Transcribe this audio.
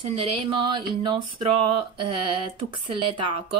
Accenderemo il nostro Tuxle Taco.